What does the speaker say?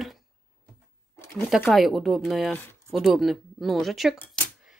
Вот такая удобный ножичек.